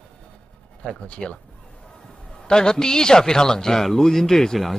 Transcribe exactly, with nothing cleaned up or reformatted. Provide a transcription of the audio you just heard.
太可惜了。但是他第一下非常冷静。哎，卢金这这两。